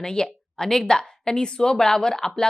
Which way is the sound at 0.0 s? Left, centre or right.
Left.